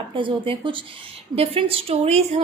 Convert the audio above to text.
Chapters होते हैं, कुछ डिफरेंट स्टोरीज।